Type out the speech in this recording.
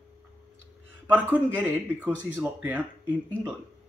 But I couldn't get Ed because he's locked down in England.